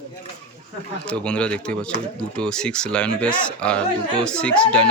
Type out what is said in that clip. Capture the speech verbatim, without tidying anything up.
তো বন্ধুরা, দেখতে পাচ্ছ দুটো six lion base আর দুটো সিক্স।